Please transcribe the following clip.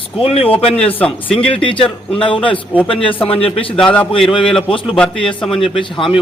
స్కూల్ని ఓపెన్ చేస్తాం, single teacher ఉన్నా కూడా ఓపెన్ చేస్తామని చెప్పేసి దాదాపుగా 20,000 పోస్టులు భర్తీ చేస్తామని చెప్పేసి హామీ.